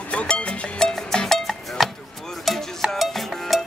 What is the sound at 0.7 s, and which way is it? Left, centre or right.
Music, centre.